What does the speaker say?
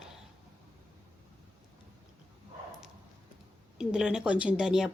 ఇందులోనే కొంచెం ధనియా.